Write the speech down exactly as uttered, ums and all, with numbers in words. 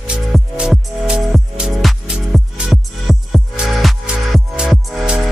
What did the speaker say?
(no speech)